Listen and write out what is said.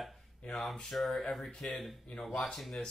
You know, I'm sure every kid, you know, watching this.